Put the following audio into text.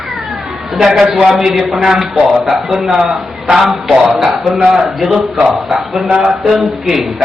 Sedangkan suami dia penampar, tak pernah tampar, tak pernah jerekah, tak pernah tengking.